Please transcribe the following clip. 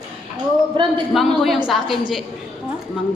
Oh, branded Mango yung sa akin, J. Ha? Mango.